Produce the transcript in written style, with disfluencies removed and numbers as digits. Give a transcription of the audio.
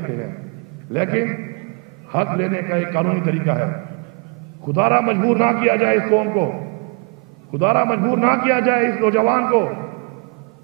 हैं, लेकिन हक लेने का एक कानूनी तरीका है। खुदारा मजबूर ना किया जाए इस कौम को, खुदारा मजबूर ना किया जाए इस नौजवान को।